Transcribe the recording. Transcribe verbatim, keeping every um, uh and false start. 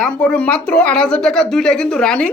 দাম পড়বে মাত্র আট হাজার টাকা, দুইটা কিন্তু রানিং।